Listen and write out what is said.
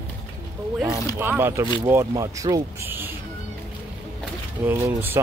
But where's the bottle? I'm about to reward my troops with a little something.